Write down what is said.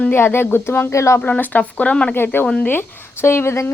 ఉంది. అదే గుత్తి వంకాయ లోపల ఉన్న స్టఫ్ కూడా మనకైతే ఉంది. సో ఈ విధంగా.